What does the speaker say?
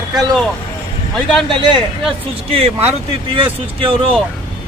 Circle ಮೈದಾನದಲ್ಲಿ Suzuki, Maruti TVS Suzuki ಅವರು.